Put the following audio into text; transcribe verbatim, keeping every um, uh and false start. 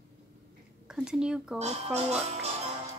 Continue, go forward.